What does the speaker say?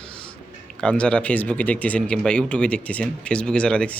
কারণ যারা ফেসবুকে দেখতেছেন কিংবা ইউটিউবে দেখতেছেন, ফেসবুকে যারা দেখতেছেন।